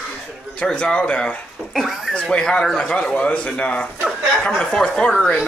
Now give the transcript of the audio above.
Turns out it's way hotter than I thought it was, and come to the fourth quarter, and